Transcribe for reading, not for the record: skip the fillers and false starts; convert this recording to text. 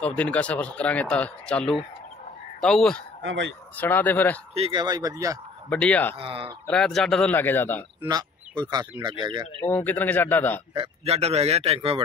तो अब दिन का सफर करांगे चालू। ताऊ। हाँ भाई। सुना दे फिर। ठीक है भाई, बढ़िया। बढ़िया। हाँ। रात जाडा तो लगे ज्यादा? ना, कोई खास नहीं लग गया। वो कितने के जाडा था? जाडा रह गया टैंक में।